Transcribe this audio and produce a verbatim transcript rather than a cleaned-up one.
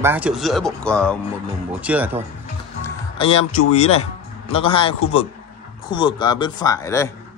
Ba triệu rưỡi bộ một, một, một chiếc này thôi. Anh em chú ý này, nó có hai khu vực. Khu vực à, bên phải đây.